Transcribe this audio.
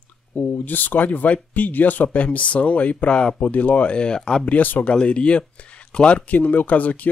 O Discord vai pedir a sua permissão aí para poder abrir a sua galeria. Claro que no meu caso aqui